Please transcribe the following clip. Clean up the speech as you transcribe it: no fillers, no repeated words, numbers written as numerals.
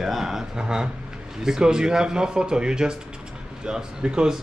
That. Because you have no photo, you just because.